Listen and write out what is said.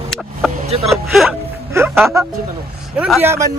Ganun diya man.